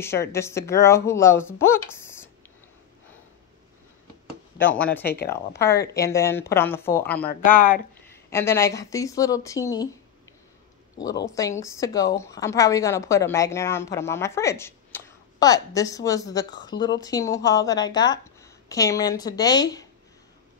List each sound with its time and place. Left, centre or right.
0.0 s a woman's voice: centre
4.6 s a woman's voice: centre
7.2 s speech: left
8.1 s a woman's voice: centre
11.0 s a woman's voice: centre